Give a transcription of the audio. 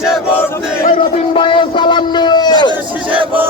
রবিন ভাইয়ের সালাম নিও।